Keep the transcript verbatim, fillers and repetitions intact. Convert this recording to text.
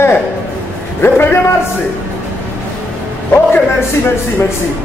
Le premier mars. Ok, merci, merci, merci.